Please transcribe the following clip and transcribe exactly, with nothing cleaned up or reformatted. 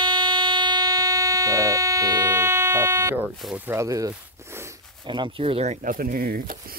That is off the chart, so we'll try this. And I'm sure there ain't nothing here.